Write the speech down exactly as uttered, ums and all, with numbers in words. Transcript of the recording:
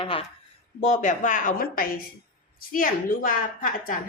ค่ะบ่แบบว่าเอามันไป เซียนหรือว่าพระอาจารย์